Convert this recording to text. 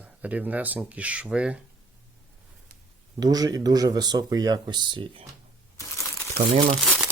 Рівнесенькі шви. Дуже і дуже високої якості тканина.